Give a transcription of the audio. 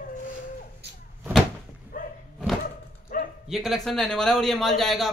ये कलेक्शन रहने वाला है और ये माल जाएगा।